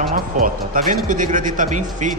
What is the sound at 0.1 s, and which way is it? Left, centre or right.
Speech, right.